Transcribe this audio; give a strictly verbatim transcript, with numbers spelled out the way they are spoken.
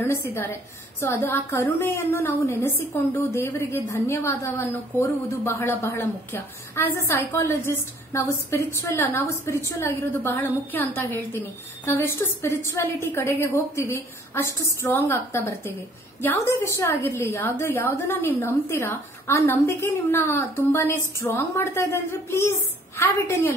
ಕರುಣಿಸಿದ್ದಾರೆ. So ಅದು ಆ ಕರುಣೆಯನ್ನು ನಾವು ನೆನೆಸಿಕೊಂಡು ದೇವರಿಗೆ ಧನ್ಯವಾದವನ್ನು ಕೋರುವುದು ಬಹಳ ಬಹಳ ಮುಖ್ಯ. As A psychologist ನಾವು ಸ್ಪಿರಿಚುವಲ್ ನಾವು ಸ್ಪಿರಿಚುವಲ್ ಆಗಿರೋದು ಬಹಳ ಮುಖ್ಯ ಅಂತ ಹೇಳ್ತೀನಿ. ನಾವೆಷ್ಟು ಸ್ಪಿರಿಚುವಾಲಿಟಿ ಕಡೆಗೆ ಹೋಗ್ತೀವಿ ಅಷ್ಟು ಸ್ಟ್ರಾಂಗ್ ಆಗ್ತಾ ಬರ್ತೀವಿ. ಯಾವುದೇ ವಿಷಯ ಆಗಿರ್ಲಿ, ಯಾವ್ದು ಯಾವ್ದನ್ನ ನೀವು ನಂಬ್ತೀರಾ ಆ ನಂಬಿಕೆ ನಿಮ್ನ ತುಂಬಾನೇ ಸ್ಟ್ರಾಂಗ್ ಮಾಡ್ತಾ ಇದೆ ಅಂದ್ರೆ please have it in your.